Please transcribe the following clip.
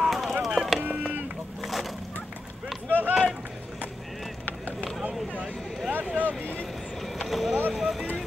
Willst du noch ein?